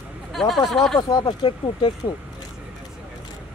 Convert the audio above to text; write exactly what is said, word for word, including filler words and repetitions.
वापस वापस वापस, take to take to.